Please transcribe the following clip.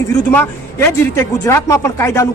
વિરુદ્ધમાં, એ જ રીતે ગુજરાતમાં પણ કાયદાનું.